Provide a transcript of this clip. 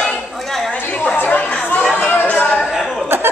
Oh yeah, I already. Emma would like.